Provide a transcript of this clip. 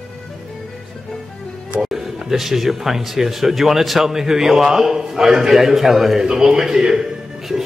This is your pint here. So do you want to tell me who you are? I'm Dan Callahan. The one McKeon.